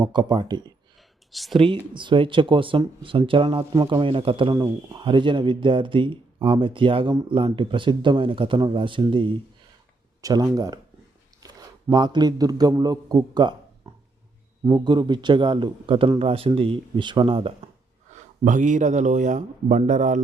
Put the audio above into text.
మొక్కపాటి. స్త్రీ స్వేచ్ఛ కోసం సంచలనాత్మకమైన కథలను హరిజన విద్యార్థి, ఆమె త్యాగం లాంటి ప్రసిద్ధమైన కథలను రాసింది చలంగారు. మాక్లీ దుర్గంలో కుక్క, ముగ్గురు బిచ్చగాళ్ళు కథలను రాసింది విశ్వనాథ. భగీరథ లోయ, బండరాళ్ళు.